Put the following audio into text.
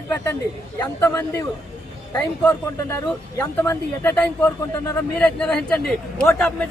పెట్టండి. ఎంతమంది టైం కోరుకుంటున్నారు, ఎంతమంది ఎట్ టైం కోరుకుంటున్నారో మీరే నిర్వహించండి. Vote of.